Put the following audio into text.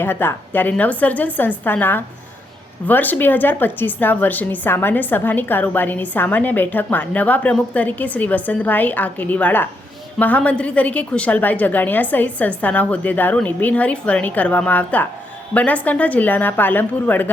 હતા. ત્યારે નવસર્જન સંસ્થાના વર્ષ 2025ના વર્ષની સામાન્ય સભાની કારોબારીની સામાન્ય બેઠકમાં નવા પ્રમુખ તરીકે શ્રી વસંતભાઈ આકેડીવાળા, મહામંત્રી તરીકે ખુશાલભાઈ જગાણિયા સહિત સંસ્થાના હોદ્દેદારોની બિનહરીફ વરણી કરવામાં આવતા બનાસકાંઠા જિલ્લાના પાલનપુર, વડગામ.